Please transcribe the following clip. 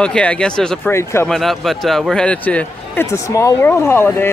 Okay, I guess there's a parade coming up, but we're headed to It's a Small World Holiday.